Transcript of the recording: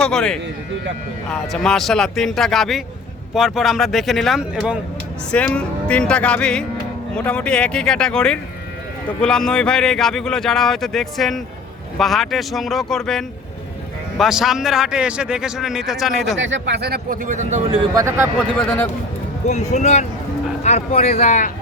করে। 2 লাখ করে। আচ্ছা, মার্শাল্লাহ, তিনটা গাভি পরপর আমরা দেখে নিলাম এবং সেম তিনটা গাভি মোটামুটি একই ক্যাটাগরির। তো গোলাম নবী ভাইয়ের এই গাভিগুলো যারা হয়তো দেখছেন বা হাটে সংগ্রহ করবেন বা সামনের হাটে এসে দেখে শুনে নিতে চান, এই দেশে পাশে না প্রতিবেদন তো বলবি কথা কয়, প্রতিবেদনে কম শুনুন আর পরে যা।